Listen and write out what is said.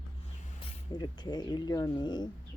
이렇게 윌리엄이.